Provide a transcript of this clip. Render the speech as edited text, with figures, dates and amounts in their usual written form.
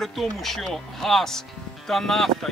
При тому, що газ та нафта.